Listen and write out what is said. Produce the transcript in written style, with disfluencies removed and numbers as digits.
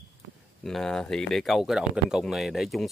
Thì để câu cái đoạn kênh cùng này để chung.